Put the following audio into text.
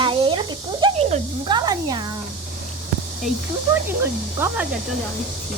야, 얘 이렇게 구겨진 걸 누가 봤냐? 야, 이 구겨진 걸 누가 봤냐, 저기 아저씨.